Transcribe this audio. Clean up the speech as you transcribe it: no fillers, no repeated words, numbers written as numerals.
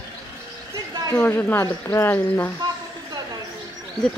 Тоже надо, правильно. Где-то.